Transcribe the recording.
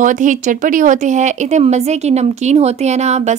बहुत ही चटपटी होती है, इतने मज़े की नमकीन होती है ना, बस।